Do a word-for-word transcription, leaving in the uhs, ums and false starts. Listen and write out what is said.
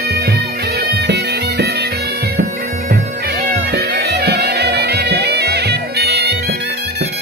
(no speech)